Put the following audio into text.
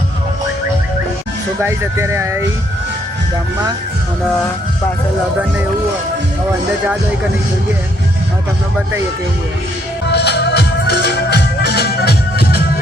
તો ગાઈઝ, અત્યારે આયા ગામમાં અને પાછળ લગન ને એવું હોય. હવે અંદર જા હોય કે નહીં જોઈએ, હવે તમને બતાવીએ કેવું હોય.